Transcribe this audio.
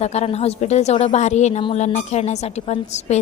कारण हॉस्पिटल एवढं भारी आहे ना, मुलांना खेळण्यासाठी पण स्पेस.